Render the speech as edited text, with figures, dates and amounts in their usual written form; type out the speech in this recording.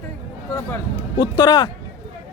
Uttara.